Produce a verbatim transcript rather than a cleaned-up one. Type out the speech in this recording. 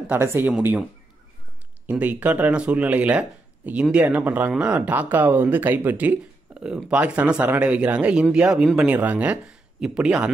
தடை செய்ய முடியும். இந்த இக்கட்டான சூழ்நிலையில் இந்தியா என்ன பண்ணுறாங்கன்னா, டாக்காவை வந்து கைப்பற்றி பாகிஸ்தானை சரணடைய வைக்கிறாங்க. இந்தியா வின் பண்ணிடுறாங்க. இப்படி.